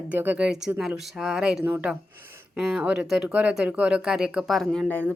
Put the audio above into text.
സദ്യയൊക്കെ കഴിച്ച് നല്ല ഉഷാറായിരുന്നു കേട്ടോ. ഓരോരുത്തർക്കും ഓരോരുത്തർക്കും ഓരോ കറിയൊക്കെ പറഞ്ഞിട്ടുണ്ടായിരുന്നു.